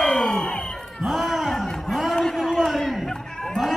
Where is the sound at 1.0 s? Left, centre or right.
Centre.